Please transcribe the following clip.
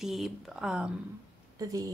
The